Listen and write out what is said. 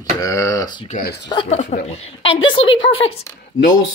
Yes, you guys just wait for that one. And this will be perfect. No.